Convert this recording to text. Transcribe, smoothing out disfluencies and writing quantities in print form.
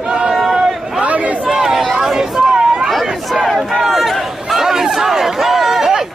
עם ישראל, עם ישראל, עם ישראל, עם ישראל.